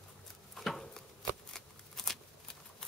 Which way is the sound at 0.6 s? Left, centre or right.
Centre.